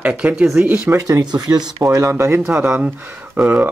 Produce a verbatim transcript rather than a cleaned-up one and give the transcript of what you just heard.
Erkennt ihr sie? Ich möchte nicht zu viel spoilern. Dahinter dann äh,